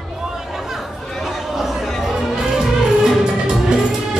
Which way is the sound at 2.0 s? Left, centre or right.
Centre.